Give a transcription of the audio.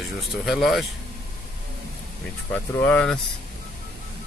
Ajusta o relógio, 24 horas.